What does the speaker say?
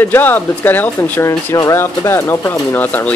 A job that's got health insurance, you know, right off the bat, no problem. You know, that's not really